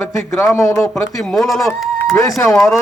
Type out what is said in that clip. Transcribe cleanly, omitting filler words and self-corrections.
ప్రతి గ్రామంలో ప్రతి మూలలో వేసాం. ఆ రోజు.